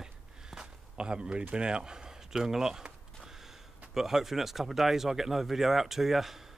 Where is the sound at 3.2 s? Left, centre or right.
Centre.